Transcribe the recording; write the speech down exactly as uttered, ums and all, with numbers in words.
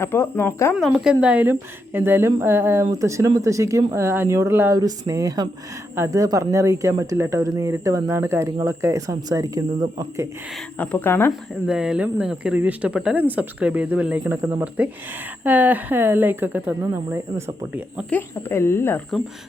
അപ്പോൾ നോക്കാം നമുക്കെന്തായാലും. എന്തായാലും മുത്തശ്ശനും മുത്തശ്ശിക്കും അനിയോടുള്ള ആ ഒരു സ്നേഹം അത് പറഞ്ഞറിയിക്കാൻ പറ്റില്ല കേട്ടോ. അവർ നേരിട്ട് വന്നാണ് കാര്യങ്ങളൊക്കെ സംസാരിക്കുന്നതും ഒക്കെ. അപ്പോൾ കാണാം. എന്തായാലും നിങ്ങൾക്ക് റിവ്യൂ ഇഷ്ടപ്പെട്ടാൽ ഒന്ന് സബ്സ്ക്രൈബ് ചെയ്ത് ബെല്ലൈക്കണൊക്കെ അമർത്തി ലൈക്കൊക്കെ തന്ന് നമ്മളെ ഒന്ന് സപ്പോർട്ട് ചെയ്യാം. ഓക്കെ, അപ്പോൾ എല്ലാവർക്കും.